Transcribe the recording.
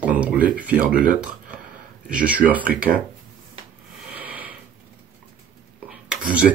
Congolais, fier de l'être. Je suis africain. Vous êtes